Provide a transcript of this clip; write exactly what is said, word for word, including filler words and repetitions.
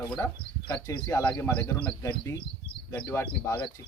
కూడా కట్ చేసి, అలాగే మా దగ్గర ఉన్న గడ్డి గడ్డి వాటిని బాగా.